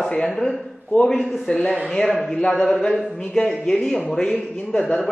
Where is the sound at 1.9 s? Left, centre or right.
Centre.